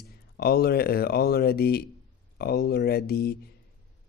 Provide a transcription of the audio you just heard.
Already.